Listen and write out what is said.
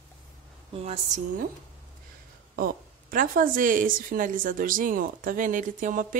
Um lacinho. Ó, pra fazer esse finalizadorzinho, ó, tá vendo? Ele tem uma